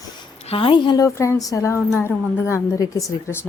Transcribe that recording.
Hi hello friends, ఎలా ఉన్నారు? ముందుగా అందరికీ శ్రీకృష్ణ.